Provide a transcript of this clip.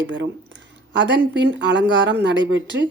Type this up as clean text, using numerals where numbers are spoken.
நடைபெறும். அதன் பின் அலங்காரம் நடைபெற்று.